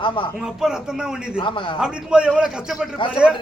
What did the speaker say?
உங்க அப்பா ரத்தம் தான் ஒண்ணிது. அப்படி இருக்கும்போது எவ்வளவு கஷ்டப்பட்டிருப்பாரு.